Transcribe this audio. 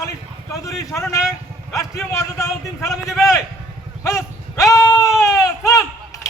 আলী চৌধুরীর স্মরণে রাষ্ট্রীয় মর্যাদা অন্তিম সালামি দেবে। সালাম।